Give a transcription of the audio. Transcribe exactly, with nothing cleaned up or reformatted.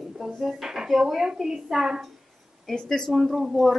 Entonces yo voy a utilizar, este es un rubor.